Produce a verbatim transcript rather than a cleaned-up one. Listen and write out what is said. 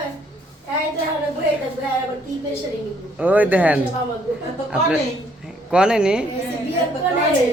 এই তো হ্যাঁ বইয়ে থাকবে, আবার কি পেরেশানি নিব? ওই দেখেন। আপনি কনে নি? বিয়ের কনে।